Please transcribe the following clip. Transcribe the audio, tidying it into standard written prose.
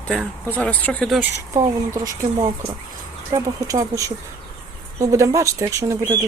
Бо зараз трохи дощ впав, воно трошки мокро. Треба хоча б, щоб. Ну, будемо бачити, якщо не буде.